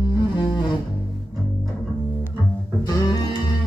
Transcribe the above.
(no speech)